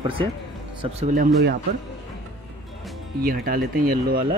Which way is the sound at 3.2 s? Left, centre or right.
Right.